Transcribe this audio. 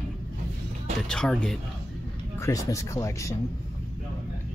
The Target Christmas collection.